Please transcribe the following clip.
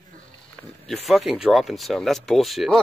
You're fucking dropping some. That's bullshit. Look.